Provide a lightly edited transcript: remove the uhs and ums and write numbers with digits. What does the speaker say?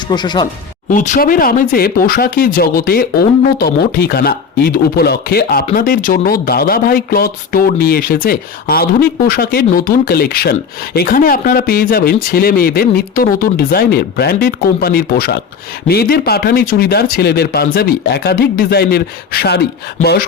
প্রশাসন। উৎসবের আমেজে পোশাকি জগতে অন্যতম ঠিকানা। ঈদ উপলক্ষে আপনাদের জন্য দাদাভাই ক্লথ স্টোর নিয়ে এসেছে আধুনিক পোশাকের নতুন কালেকশন। এখানে আপনারা পেয়ে যাবেন ছেলে মেয়েদের নিত্য নতুন ডিজাইনের ব্র্যান্ডেড কোম্পানির পোশাক, মেয়েদের পাঠানি চুড়িদার, ছেলেদের পাঞ্জাবি, একাধিক ডিজাইনের শাড়ি, বয়স্ক।